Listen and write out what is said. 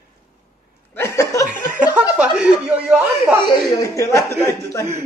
Apa? Yo yo apa? Iya, lanjut, lanjut, lanjut.